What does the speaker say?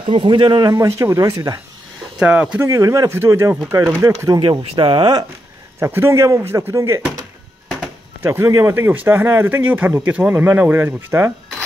그러면 공회전을 한번 시켜보도록 하겠습니다. 자, 구동계가 얼마나 부드러운지 한번 볼까요, 여러분들? 구동계 한번 봅시다. 자, 구동계 한번 봅시다. 구동계. 자, 구동계 한번 당겨봅시다. 하나, 둘, 당기고 바로 놓게. 손 얼마나 오래 가는지 봅시다.